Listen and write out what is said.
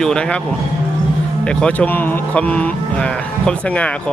อยู่นะครับผม แต่ขอชมความสง่าของ